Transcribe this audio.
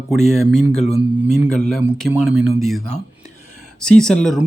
கூடிய மீன்கள் வந்து மீன்களில் முக்கியமான மீன் வந்து இதுதான். சீசனில் ரொம்ப.